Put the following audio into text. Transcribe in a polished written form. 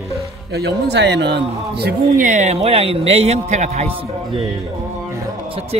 용문사에는 지붕의 모양인 네 형태가 다 있습니다. 예. 첫째.